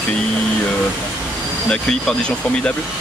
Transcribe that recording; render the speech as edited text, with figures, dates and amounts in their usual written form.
On est accueilli par des gens formidables.